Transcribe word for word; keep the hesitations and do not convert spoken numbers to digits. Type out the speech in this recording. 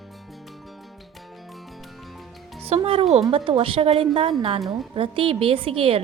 ಸುಮಾರು ಒಂಬತ್ತು ವರ್ಷಗಳಿಂದ ನಾನು ಪ್ರತಿ ಬೇಸಿಗೆಯಲ್ಲೂ.